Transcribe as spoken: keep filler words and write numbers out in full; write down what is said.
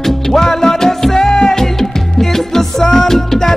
While others say it's the sun that